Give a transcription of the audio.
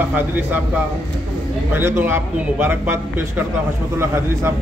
कादरी साहब का पहले तो आपको मुबारकबाद पेश करता हूँ हशमतुल्लाह कादरी साहब।